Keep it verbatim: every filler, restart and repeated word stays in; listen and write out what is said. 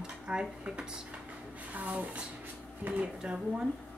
I picked out the Dove one.